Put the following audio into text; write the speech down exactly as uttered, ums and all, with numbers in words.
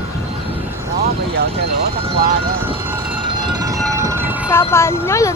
Đó, bây giờ xe lửa sắp qua đó. Sao ba nói lên?